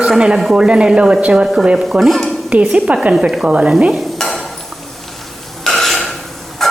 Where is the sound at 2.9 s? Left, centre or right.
Right.